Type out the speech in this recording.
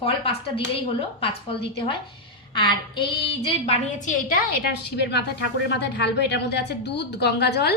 ফল 5টা দিলেই হলো, 5 ফল দিতে হয়। আর এই যে বানিয়েছি এটা শিবের মাথায়, ঠাকুরের মাথায় ঢালবো। এটার মধ্যে আছে দুধ, গঙ্গা জল।